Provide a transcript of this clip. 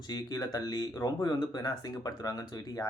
கீழ தள்ளி ரொம்பவே வந்து பார்த்தீங்கன்னா அசிங்கப்படுத்துறாங்கன்னு சொல்லிட்டு.